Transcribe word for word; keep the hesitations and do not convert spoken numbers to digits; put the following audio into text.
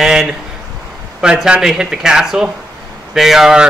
And by the time they hit the castle, they are.